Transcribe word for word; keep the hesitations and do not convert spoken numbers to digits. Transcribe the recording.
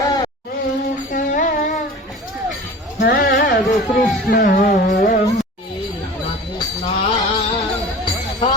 Hare Krishna. Krishna.